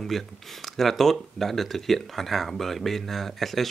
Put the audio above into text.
Việc rất là tốt đã được thực hiện hoàn hảo bởi bên SH.